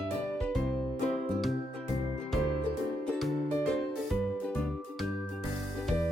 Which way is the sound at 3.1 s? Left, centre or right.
Centre.